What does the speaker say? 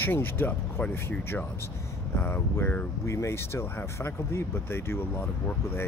Changed up quite a few jobs where we may still have faculty, but they do a lot of work with